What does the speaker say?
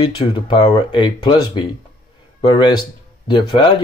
To the power a plus b, whereas the value